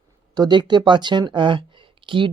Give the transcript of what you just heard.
তো দেখতে পাচ্ছেন কি।